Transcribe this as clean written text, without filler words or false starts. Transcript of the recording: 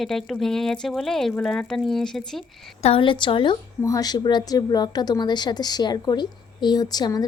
এটা একটু ভেঙে গেছে বলে এই ভোলানাথটা নিয়ে এসেছি। তাহলে চলো মহাশিবরাত্রির ব্লগটা তোমাদের সাথে শেয়ার করি। এই হচ্ছে আমাদের।